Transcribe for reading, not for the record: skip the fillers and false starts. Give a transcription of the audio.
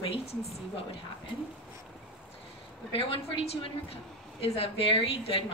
Wait and see what would happen. But Bear 142 and her is a very good